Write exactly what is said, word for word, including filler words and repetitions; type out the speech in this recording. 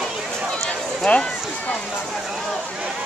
Huh?